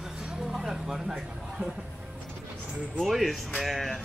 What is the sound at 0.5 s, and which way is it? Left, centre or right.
Vehicle, centre.